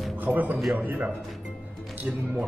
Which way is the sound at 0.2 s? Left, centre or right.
Right.